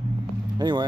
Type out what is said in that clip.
Anyway.